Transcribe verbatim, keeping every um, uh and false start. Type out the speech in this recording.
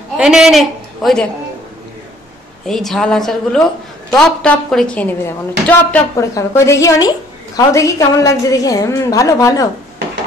এনে এনে ওই দেখ, এই ঝাল আচারগুলো টপ টপ করে খেয়ে নেবে, দেখো টপ টপ করে খাবে। কই দেখি অনি, খাও দেখি কেমন লাগছে দেখি। হুম, ভালো ভালো।